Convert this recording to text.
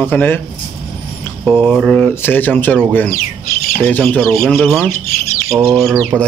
کنے اور 3 چمچہ روگن، 3 چمچہ روگن بباں اور پدا۔